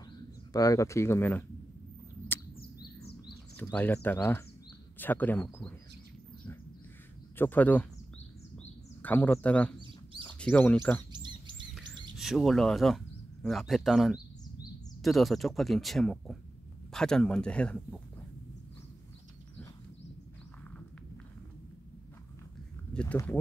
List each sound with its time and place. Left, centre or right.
0.5 s speech: centre
2.5 s a sound: left
3.5 s speech: centre
7.3 s speech: centre
9.0 s speech: centre
12.2 s speech: centre
22.9 s speech: centre